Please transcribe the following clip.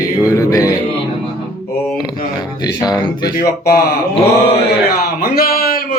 Gurudev. Om Shanti Shanti. Ganpati Bappa Morya. Mangal.